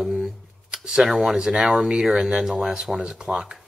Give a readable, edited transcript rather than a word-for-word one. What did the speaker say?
Center one is an hour meter, and then the last one is a clock.